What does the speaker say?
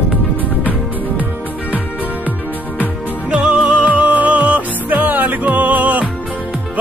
Νοσταλγώ.